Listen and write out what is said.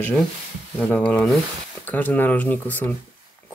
Zadowolonych. W każdym narożniku są.